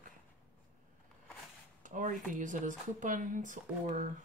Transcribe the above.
Or you can use it as coupons or